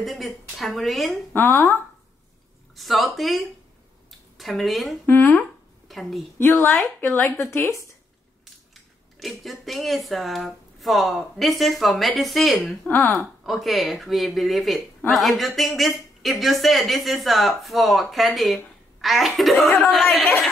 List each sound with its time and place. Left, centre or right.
0.0 s speech: centre
1.3 s speech: left
2.7 s speech: centre
5.0 s speech: left
5.9 s a woman's voice: centre
6.3 s speech: left
9.2 s speech: centre